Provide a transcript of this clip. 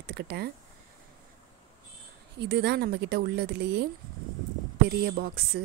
எடுத்துக்கிட்டேன். இதுதான் நம்மக்கிட்ட உள்ளதுலேயே பெரிய பாக்ஸு.